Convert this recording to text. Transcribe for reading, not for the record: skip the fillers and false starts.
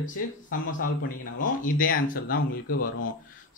வச்சு சம்ம சால்வ் பண்ணிங்கனாலும் இதே ஆன்சர் தான் உங்களுக்கு வரும்.